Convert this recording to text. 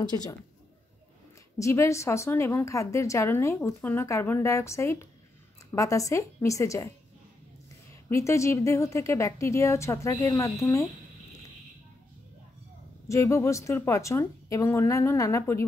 সংযোজন। জীবের শ্বসন এবং খাদ্যের জারণে উৎপন্ন কার্বন ডাইঅক্সাইড বাতাসে মিশে যায়। মৃত জীবদেহ থেকে ব্যাকটেরিয়া ও ছত্রাকের মাধ্যমে জৈব বস্তুর পচন এবং অন্যান্য নানা।